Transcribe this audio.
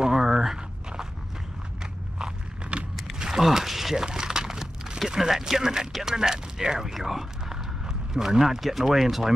Are. Oh shit. Get in the net, get in the net, get in the net. There we go. You are not getting away until I